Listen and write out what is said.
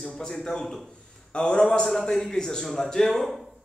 Un paciente adulto. Ahora voy a hacer la técnica de inserción, la llevo.